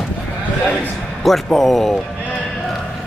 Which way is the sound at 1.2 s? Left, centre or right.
Centre.